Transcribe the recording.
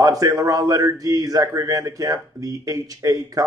Bob St. Laurent, letter D, Zachary Vandekamp, the HA.